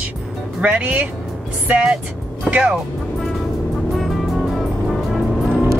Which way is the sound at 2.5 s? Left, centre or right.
Centre.